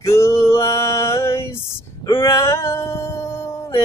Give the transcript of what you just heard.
Eyes around.